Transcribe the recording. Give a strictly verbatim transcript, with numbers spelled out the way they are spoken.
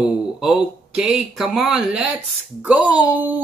Okay, come on, let's go!